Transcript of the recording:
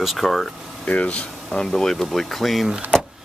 This car is unbelievably clean.